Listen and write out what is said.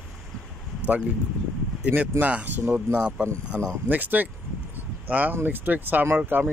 Tag init na, sunod na pan, ano, next week. Next week summer coming.